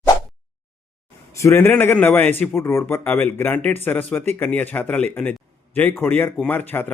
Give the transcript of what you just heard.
સુરેન્દ્રનગર નવા 80 foot road પર આવેલ ગ્રાન્ટેડ સરસ્વતી કન્યા છાત્રાલય અને જય ખોડિયાર કુમાર છાત્રાલય.